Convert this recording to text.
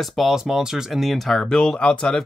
Boss monsters in the entire build outside of